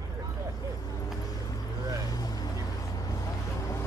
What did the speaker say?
Right.